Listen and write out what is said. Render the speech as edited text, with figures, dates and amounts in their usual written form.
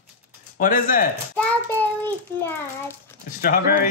What is it? Strawberry snack. Strawberry.